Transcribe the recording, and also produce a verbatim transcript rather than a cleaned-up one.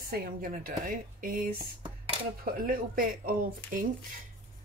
Thing I'm going to do is I'm going to put a little bit of ink.